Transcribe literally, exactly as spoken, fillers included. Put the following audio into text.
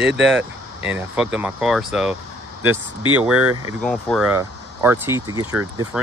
Did that and I fucked up my car. So just be aware if you're going for a R T to get your differential.